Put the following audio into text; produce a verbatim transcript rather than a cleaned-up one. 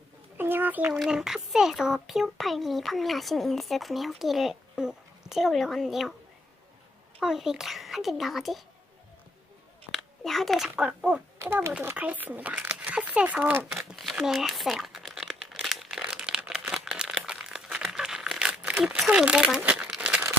안녕하세요. 오늘은 카스에서 피오팔님이 판매하신 인스 구매 후기를 음, 찍어보려고 하는데요. 어, 왜 이렇게 화질이 나가지? 네, 화질을 잡고 갖고 뜯어보도록 하겠습니다. 카스에서 구매를 했어요. 육천오백 원.